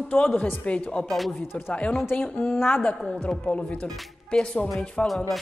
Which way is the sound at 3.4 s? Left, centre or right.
Left.